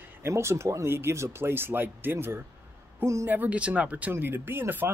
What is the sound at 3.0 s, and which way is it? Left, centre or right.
Speech, right.